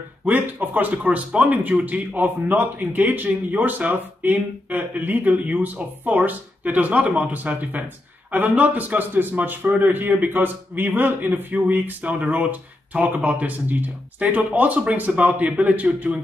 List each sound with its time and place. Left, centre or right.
0.2 s a man's voice: right